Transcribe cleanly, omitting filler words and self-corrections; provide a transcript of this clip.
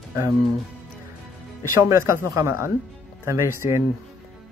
Ich schaue mir das Ganze noch einmal an, dann werde ich sehen,